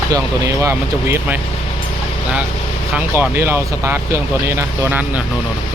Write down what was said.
เครื่องตัวนี้ว่ามันจะวีดไหม นะฮะครั้งก่อนที่เราสตาร์ทเครื่องตัวนี้นะตัวนั้นนะโน่น